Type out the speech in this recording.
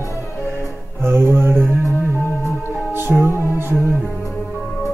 哀れ少女よ。